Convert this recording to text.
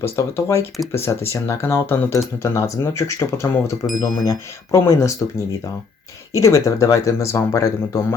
Поставити лайк, підписатися на канал та натиснути на дзвіночок, щоб отримувати повідомлення про мої наступні відео. І давайте ми з вами перейдемо до